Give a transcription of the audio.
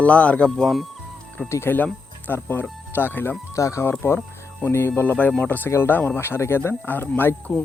আরগাব বন রুটি খাইলাম, তারপর চা খাইলাম। চা খাওয়ার পর উনি বলল, ভাই মোটরসাইকেলটা আমার বাসা রেখে দেন, আর মাইক।